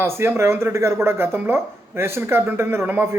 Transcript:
CM Revanth Reddy గారు కూడా గతంలో రేషన్ కార్డు ఉంటేనే రుణమాఫీ.